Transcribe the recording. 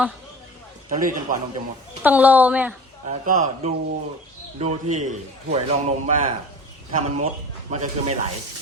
ต้องรีดจนกว่านมจะหมด ต้องรอไหมอะ ก็ดูที่ถ้วยรองนมว่าถ้ามันมดมันก็คือไม่ไหล